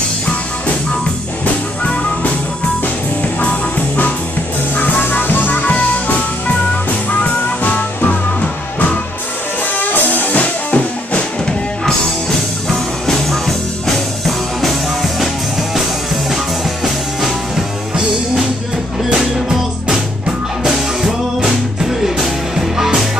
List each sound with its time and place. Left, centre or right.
4.7 s music: left
9.8 s music: left
12.6 s music: centre
19.5 s music: centre
21.8 s music: centre